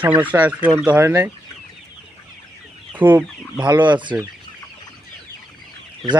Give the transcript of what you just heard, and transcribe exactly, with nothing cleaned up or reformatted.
সমস্যা আজ পর্যন্ত হয় নাই, খুব ভালো আছে।